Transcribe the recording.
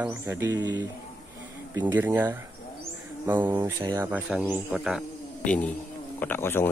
Jadi pinggirnya mau saya pasangi kotak ini, kotak kosong.